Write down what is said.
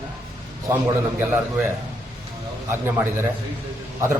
ಸ್ವಾಮಿಗಳು ನಮಗೆಲ್ಲರಿಗೂ ಆಜ್ಞೆ ಮಾಡಿದ್ದಾರೆ. ಅದರ.